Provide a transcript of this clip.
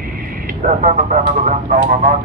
Descendo perna 200 19.